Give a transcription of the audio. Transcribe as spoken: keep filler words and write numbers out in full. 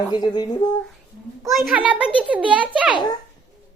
কিছু দিইনি তো। কই খারাপ কিছু দিয়েছে?